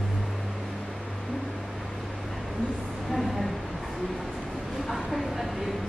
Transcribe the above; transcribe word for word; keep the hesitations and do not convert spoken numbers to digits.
はいはい。